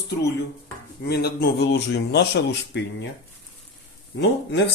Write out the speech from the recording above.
Каструлю ми на дно виложуємо наше лушпиння. Ну, не.